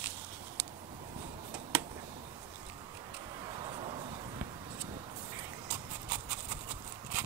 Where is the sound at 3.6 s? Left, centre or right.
Centre.